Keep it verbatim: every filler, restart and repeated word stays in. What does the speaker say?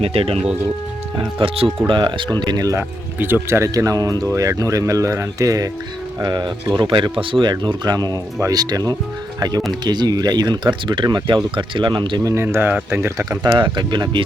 Method ಅನ್ಬೋದು. ಆ, ಖರ್ಚು ಕೂಡ ಅಷ್ಟೊಂದು ಏನಿಲ್ಲ. ಬೀಜೋಪಚಾರಕ್ಕೆ ನಾವು ಒಂದು ಎರಡು ನೂರು ಎಮ್ ಎಲ್ ಅಂತೆ ಕ್ಲೋರೋಪೈರಿಪಾಸು, ಎರಡು ನೂರು ಗ್ರಾಮು ಬಾವಿಸ್ಟೇನು, ಹಾಗೆ ಒಂದು K G urea. ಇದನ್ನು ಖರ್ಚು ಬಿಟ್ಟರೆ ಮತ್ತೆ ಯಾವುದು ಖರ್ಚಿಲ್ಲ. ನಮ್ಮ ಜಮೀನಿನಿಂದ ತಂದಿರತಕ್ಕಂಥ ಕಬ್ಬಿನ ಬೀಜ.